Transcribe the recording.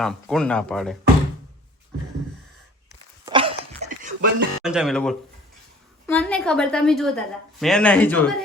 આમ કોણ ના પાડે? બંને પંચામેલો બોલ. મને નહીં ખબર, તમે જોતા હતા. મેં નહીં જોયું.